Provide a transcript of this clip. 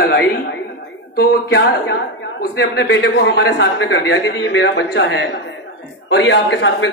लगाई तो क्या उसने अपने बेटे को हमारे साथ में कर दिया कि जी ये मेरा बच्चा है और ये आपके साथ में।